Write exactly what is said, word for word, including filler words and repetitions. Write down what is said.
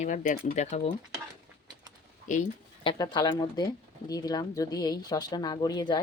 এবার দেখাবো, এই একটা থালার মধ্যে দিয়ে দিলাম, যদি এই সসটা না গড়িয়ে যায়।